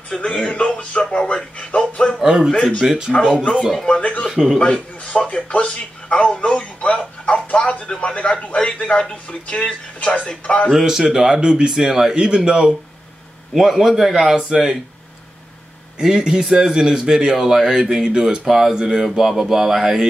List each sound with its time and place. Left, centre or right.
0.1 s speech: centre
0.5 s speech: left
2.2 s speech: centre
2.5 s speech: left
4.3 s a man's voice: centre
4.6 s speech: left
6.4 s music: left
7.4 s speech: left
10.7 s speech: centre
11.7 s speech: centre
13.6 s speech: centre
16.0 s speech: centre
18.8 s speech: centre
19.0 s speech: centre